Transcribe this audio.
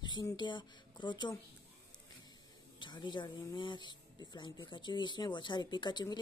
Cynthia, Crocho, Charizard VMAX, flying Pikachu. इसमें बहुत सारे पिकाचू मिले।